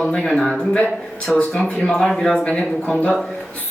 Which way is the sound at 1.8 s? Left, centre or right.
Centre.